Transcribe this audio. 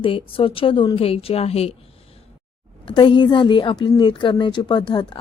स्वच्छ धुवून घ्यायची आहे. आता ही झाली आपली नीट करण्याची पद्धत.